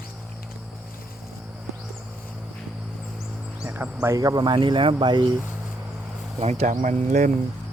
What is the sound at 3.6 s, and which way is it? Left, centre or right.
Insect, centre.